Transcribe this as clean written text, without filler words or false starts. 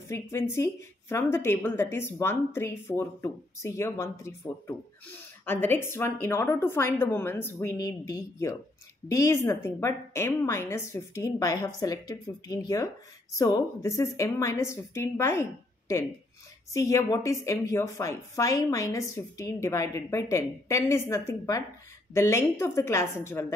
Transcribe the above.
Frequency from the table, that is 1342. See here 1342. And the next one, in order to find the moments, we need D here. D is nothing but M minus 15 by, I have selected 15 here. So this is M minus 15 by 10. See here, what is M here? 5. 5 minus 15 divided by 10. 10 is nothing but the length of the class interval.